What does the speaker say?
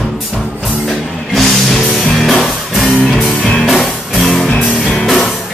(no speech)